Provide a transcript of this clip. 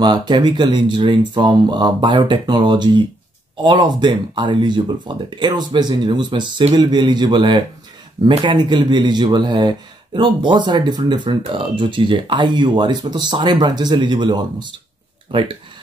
Chemical engineering, from biotechnology, all of them are eligible for that. Aerospace engineering, उसमें civil भी eligible है, mechanical भी eligible है, बहुत सारे डिफरेंट डिफरेंट जो चीजें, IUR, इसमें तो सारे ब्रांचेस एलिजिबल है ऑलमोस्ट, राइट।